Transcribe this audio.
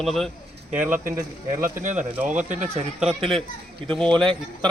കേരളത്തിന്റെ എന്നല്ല, ലോകത്തിന്റെ ചരിത്രത്തിൽ ഇതുപോലെ ഇത്ര.